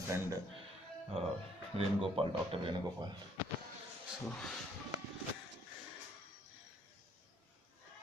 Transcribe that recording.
Friend Venugopal, doctor Venugopal. So.